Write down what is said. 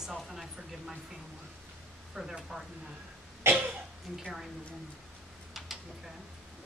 Myself and I forgive my family for their part in that, in carrying the wound. Okay?